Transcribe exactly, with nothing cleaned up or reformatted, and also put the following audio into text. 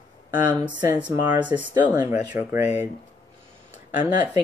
Um, since Mars is still in retrograde, I'm not thinking.